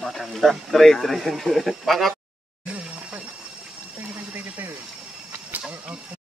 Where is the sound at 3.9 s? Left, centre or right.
Right.